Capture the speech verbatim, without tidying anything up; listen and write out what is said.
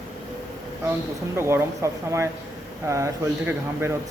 কারণ প্রচণ্ড গরম, সব সময় শরীর থেকে ঘাম বের হচ্ছে।